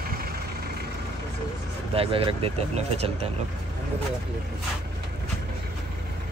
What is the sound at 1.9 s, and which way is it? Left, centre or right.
Speech, centre.